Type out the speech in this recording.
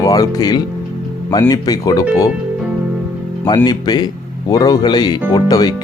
வாழ்க்கையில் மன்னிப்பை கொடுப்போம். மன்னிப்பே உறவுகளை ஒட்ட வைக்கும்.